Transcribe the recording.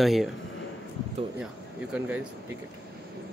नहीं है। तो yeah, you can guys take it.